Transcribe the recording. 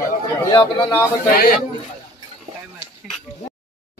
भैया अपना नाम बताइए।